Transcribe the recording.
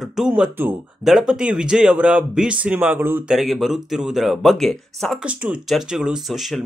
2 ಮತ್ತು ದಳಪತಿ ವಿಜಯ್ ಅವರ ಬೀಸ್ಟ್ ಸಿನಿಮಾಗಳು ತೆರೆಗೆ ಬರುತ್ತಿರುವುದರ ಬಗ್ಗೆ ಸಾಕಷ್ಟು ಚರ್ಚೆಗಳು ಸೋಷಿಯಲ್.